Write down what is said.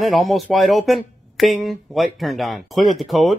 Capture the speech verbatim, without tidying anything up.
It almost wide open. Bing, light turned on. Cleared the code.